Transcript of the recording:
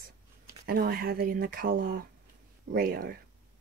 And I have it in the colour Rio.